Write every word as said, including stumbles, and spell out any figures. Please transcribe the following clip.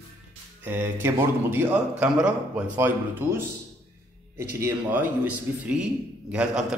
آه، keyboard مضيئة، كاميرا، واي فاي، بلوتوث، إتش دي إم آي، يو إس بي ثلاثة، جهاز.